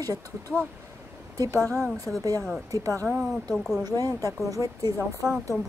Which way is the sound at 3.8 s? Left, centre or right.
Right.